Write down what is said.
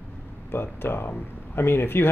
But I mean, if you